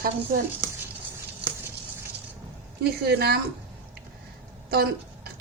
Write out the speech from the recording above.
ค่ะเพื่อนๆ นี่คือน้ำ ตอน